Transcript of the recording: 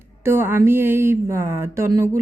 তো আমি এই তন্নগুলো।